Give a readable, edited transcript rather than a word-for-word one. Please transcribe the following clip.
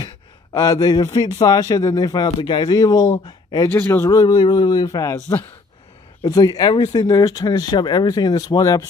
They defeat Sasha, then they find out the guy's evil, and it just goes really, really, really, really fast. It's like everything, they're just trying to shove everything in this one episode.